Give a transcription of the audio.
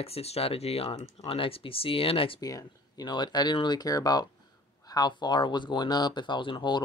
Exit strategy on XBC and XBN. You know, I didn't really care about how far it was going up, if I was going to hold